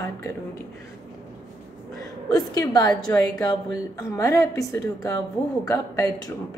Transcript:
करूँगी। उसके बाद जो आएगा वो हमारा एपिसोड होगा, वो होगा बेडरूम।